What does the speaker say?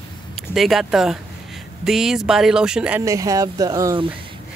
They got these body lotion, and they have the